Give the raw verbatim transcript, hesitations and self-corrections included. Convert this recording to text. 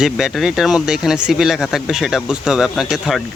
যে ব্যাটারিটার মধ্যে এখানে সিবি লেখা থাকবে সেটা বুঝতে হবে আপনাকে থার্ড।